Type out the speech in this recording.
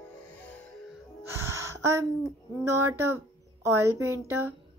I'm not a oil painter.